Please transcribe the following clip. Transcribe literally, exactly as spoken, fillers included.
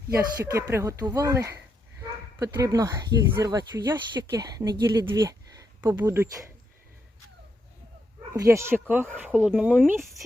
Ящики приготували. Потрібно їх зірвати у ящики. Неділі дві побудуть в ящиках в холодному місці.